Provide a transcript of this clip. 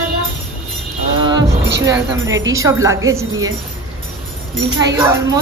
কিশোর একদম রেডি সব লাগেজ নিয়ে। মিঠাই অলমোস্ট।